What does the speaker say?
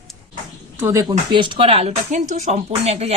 তো দেখুন, পেস্ট করা আলুটা কিন্তু সম্পূর্ণ একটা।